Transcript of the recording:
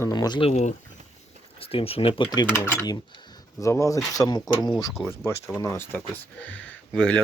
Можливо, з тим, що не потрібно їм залазити в саму кормушку. Ось бачите, вона ось так ось виглядає.